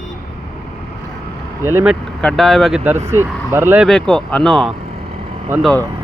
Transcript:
Helmet ಕಡ್ಡಾಯವಾಗಿ ಧರಿಸಿ ಬರಲೇಬೇಕು ಅನ್ನೋ ಒಂದು.